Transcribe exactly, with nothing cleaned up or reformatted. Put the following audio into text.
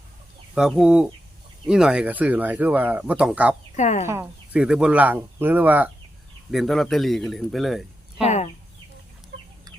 ว่าผู้นี่หน่อยก็ซื้อหน่อยคือว่าบ่ต้องกลับ ค่ะ ค่ะ ซื้อแต่บนรางหรือว่าเล่นแตลอตเตอรี่ก็เล่นไปเลย ค่ะ